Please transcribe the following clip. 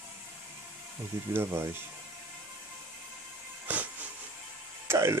Und wird wieder weich. Geil.